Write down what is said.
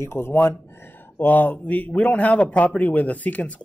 Equals 1. Well, we don't have a property with a secant